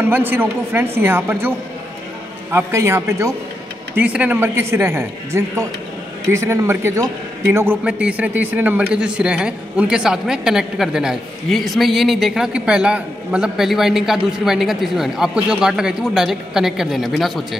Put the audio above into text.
1 सिरों को फ्रेंड्स यहाँ पर जो आपका यहाँ पे जो तीसरे नंबर के सिरे हैं, जिनको तीसरे नंबर के जो तीनों ग्रुप में तीसरे तीसरे नंबर के जो सिरे हैं उनके साथ में कनेक्ट कर देना है। ये इसमें ये नहीं देखना कि पहला मतलब पहली वाइंडिंग का, दूसरी वाइंडिंग का, तीसरी वाइंडिंग, आपको जो गांठ लगाई थी वो डायरेक्ट कनेक्ट कर देना है बिना सोचे।